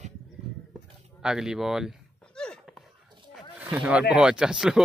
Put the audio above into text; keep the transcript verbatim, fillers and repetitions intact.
अगली बॉल और बहुत अच्छा स्लो।